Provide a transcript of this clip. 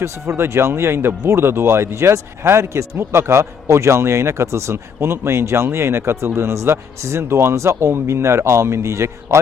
0'da canlı yayında burada dua edeceğiz. Herkes mutlaka o canlı yayına katılsın. Unutmayın, canlı yayına katıldığınızda sizin duanıza on binler amin diyecek.